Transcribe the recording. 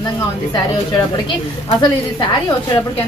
అందంగా ఉంది శారీ వచ్చేటప్పటికి. అసలు ఇది శారీ వచ్చేటప్పటికి.